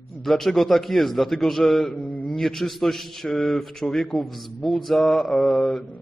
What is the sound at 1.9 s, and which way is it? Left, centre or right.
Mantra, left.